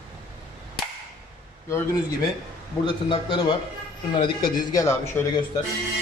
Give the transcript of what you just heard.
Gördüğünüz gibi burada tırnakları var. Şunlara dikkat ediniz. Gel abi şöyle göster.